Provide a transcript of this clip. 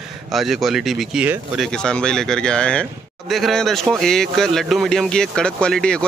आज ये क्वालिटी बिकी है और ये किसान भाई लेकर के आए हैं। आप देख रहे हैं दर्शकों, एक लड्डू मीडियम की एक कड़क क्वालिटी एक।